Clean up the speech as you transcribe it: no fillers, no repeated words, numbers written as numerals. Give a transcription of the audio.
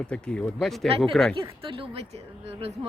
Такі, от бачите, як українці. Шукайте таких, хто любить розмовляти.